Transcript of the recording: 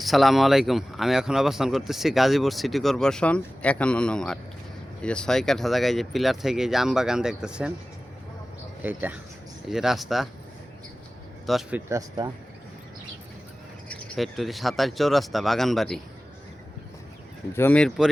আসসালামু আলাইকুম। আমি এখন অবস্থান করতেছি গাজীপুর সিটি কর্পোরেশন 51 নং ওয়ার্ড। এই যে 6 কাঠা জায়গায় যে পিলার থেকে এই যে আম বাগান দেখতেছেন, এইটা এই যে রাস্তা, 10 ফিট রাস্তা, ফ্যাক্টরি 27 চৌরাস্তা, বাগানবাড়ি। জমির।